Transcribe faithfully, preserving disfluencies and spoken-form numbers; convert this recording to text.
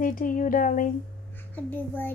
To you, darling. Happy birthday.